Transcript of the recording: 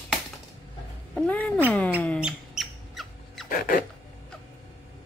Banana.